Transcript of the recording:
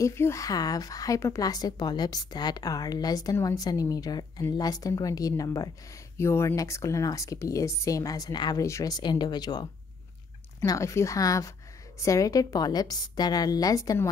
If you have hyperplastic polyps that are less than 1 centimeter and less than 20 in number, your next colonoscopy is same as an average risk individual. Now, if you have serrated polyps that are less than 1